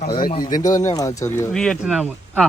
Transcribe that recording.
ഇതിന്റെ തന്നെയാണ് ആ ചെറിയ വിയറ്റ്നാം.